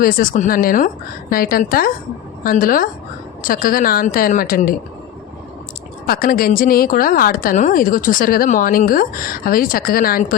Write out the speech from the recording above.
వేసేసుకుంటున్నాను నేను. నైట్ అంతా అందులో చక్కగా నానుతాయి అనమాట అండి. పక్కన గంజిని కూడా వాడతాను. ఇదిగో చూసారు కదా, మార్నింగ్ అవి చక్కగా నానిపోయి.